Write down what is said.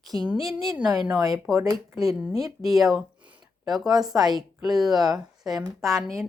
ขิงนิดๆหน่อยๆ พอได้กลิ่นนิดเดียว แล้วก็ใส่เกลือใส่น้ำตาลนิด